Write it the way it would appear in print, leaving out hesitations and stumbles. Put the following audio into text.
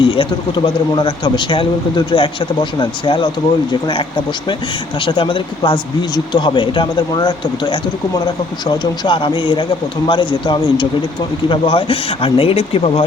এতটুকু তোমাদের মনে রাখতে হবে। শ্যাল will কিন্তু দুটো একসাথে বসে না, শ্যাল অথবা উইল যে কোনো একটা বসবে, তার সাথে আমাদের প্লাস বি যুক্ত হবে, এটা আমাদের মনে রাখতে হবে। তো এতটুকু মনে রাখা খুব সহজ অংশ। আর আমি এর আগে প্রথমবারে যেহেতু আমি ইন্টারোগেটিভ কীভাবে হয় আর নেগেটিভ কীভাবে হয়।